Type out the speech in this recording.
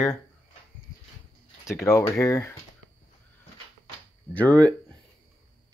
Here, took it over here, drew it.